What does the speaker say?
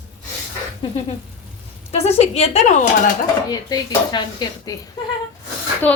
कसं येतं ना बाबा मला आता? येते की, छान करते. तो.